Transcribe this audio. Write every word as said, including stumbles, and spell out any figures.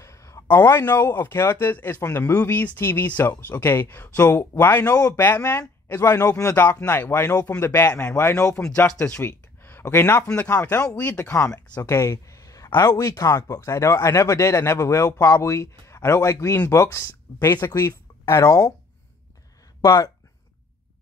All I know of characters is from the movies, T V shows, okay? So, what I know of Batman is what I know from The Dark Knight, what I know from the Batman, what I know from Justice League, okay? Not from the comics. I don't read the comics, okay? I don't read comic books. I don't. I never did. I never will, probably. I don't like reading books, basically, at all. But